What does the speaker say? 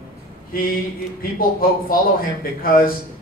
People follow him because